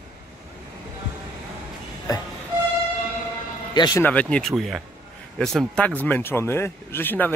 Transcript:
Ja się nawet nie czuję. Jestem tak zmęczony, że się nawet